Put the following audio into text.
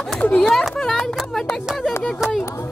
ये फरहान का मटकना देखे कोई।